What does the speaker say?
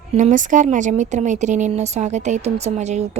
नमस्कार माझ्या मित्रमैत्रिणींना, स्वागत आहे तुमचं माझ्या यूट्यूब.